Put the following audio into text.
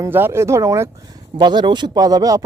এই ধরনের অনেক বাজারে ওষুধ পাওয়া যাবে।